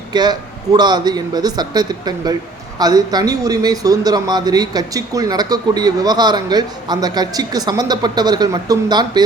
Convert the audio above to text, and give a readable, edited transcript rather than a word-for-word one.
கூடாது என்பது சட்ட திட்டங்கள். அது தனி உரிமை சுதந்திரம் மாதிரி கட்சிக்குள் நடக்கக்கூடிய விவகாரங்கள் அந்த கட்சிக்கு சம்பந்தப்பட்டவர்கள் மட்டும்தான்.